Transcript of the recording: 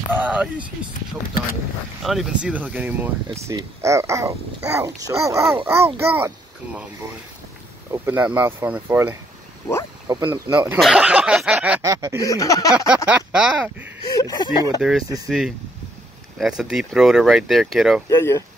Oh, he's choked on it. I don't even see the hook anymore. Let's see. Ow, ow, ow, ow, ow, oh, God. Come on, boy. Open that mouth for me, Forley. What? Open the... No, no. Let's see what there is to see. That's a deep throater right there, kiddo. Yeah, yeah.